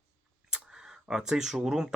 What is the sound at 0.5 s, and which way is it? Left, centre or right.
Speech, centre.